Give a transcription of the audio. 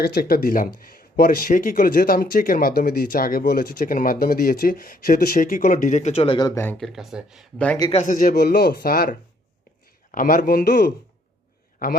চেকটা দিলাম। পরে সে কী করলো, যেহেতু আমি চেকের মাধ্যমে দিয়েছি, আগে বলেছি চেকের মাধ্যমে দিয়েছি, সেহেতু সে কী করলো, ডিরেক্টলি চলে গেল ব্যাংকের কাছে। ব্যাংকের কাছে যে বললো, স্যার আমার বন্ধু আমার